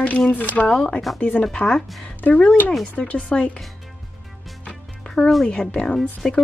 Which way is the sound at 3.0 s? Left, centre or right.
Left.